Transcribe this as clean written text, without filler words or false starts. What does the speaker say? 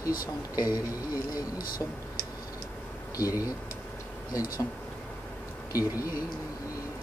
Eleison, Kyrie eleison, Kyrie eleison, Kyrie.